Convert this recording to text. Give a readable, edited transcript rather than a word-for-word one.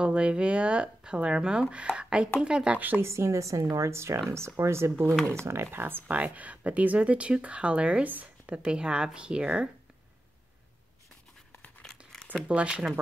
Olivia Palermo. I think I've actually seen this in Nordstrom's or is it Bloomie's when I passed by. But these are the two colors that they have here. It's a blush and a